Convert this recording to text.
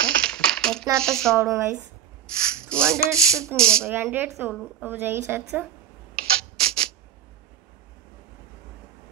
मैं इतना तो श्योर हूँ गाइस। 200 से तो नहीं हो पाएगा, 100 से हो जाएगी शायद से।